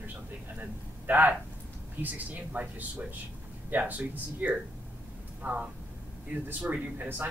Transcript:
Or something, and then that P16 might just switch. Yeah, so you can see here, this is where we do pin assignment.